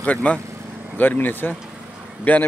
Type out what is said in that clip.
मार्केटमा गर्मी नै छ। बिहान।